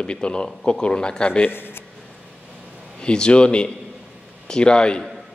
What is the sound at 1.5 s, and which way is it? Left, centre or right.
Speech, left.